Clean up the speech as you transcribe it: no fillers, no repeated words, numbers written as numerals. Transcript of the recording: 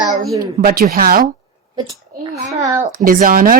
But you have dishonored.